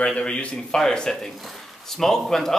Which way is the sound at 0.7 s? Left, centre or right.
Centre.